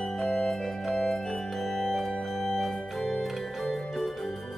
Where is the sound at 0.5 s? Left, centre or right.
Centre.